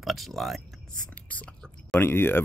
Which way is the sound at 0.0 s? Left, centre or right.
Centre.